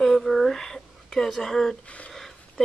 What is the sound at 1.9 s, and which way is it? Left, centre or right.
Speech, left.